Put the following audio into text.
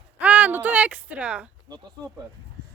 A, no to ekstra. No to super.